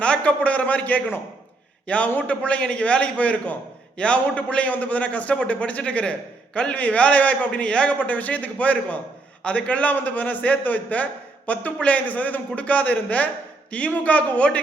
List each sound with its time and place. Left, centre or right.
0.0 s a man's voice: left
2.1 s a man's voice: left